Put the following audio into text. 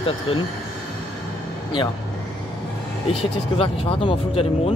Da drin. Ja. Ich hätte jetzt gesagt, ich warte mal auf Flug der Dämonen.